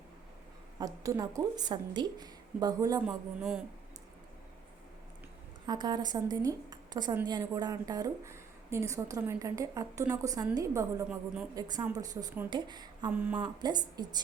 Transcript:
అత్తునకు సంధి బహుళమగును. అకార సంధిని అత్వసంధి అని కూడా అంటారు. దీని సూత్రం ఏంటంటే అత్తునకు సంధి బహుళమగును. ఎగ్జాంపుల్స్ చూసుకుంటే అమ్మ ప్లస్ ఇచ్చి.